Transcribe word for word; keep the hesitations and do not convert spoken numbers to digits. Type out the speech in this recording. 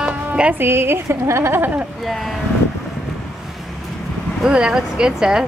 Gussie. Yeah. Ooh, that looks good, Seth.